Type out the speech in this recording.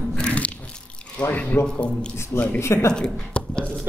Right rock on display. I suspect.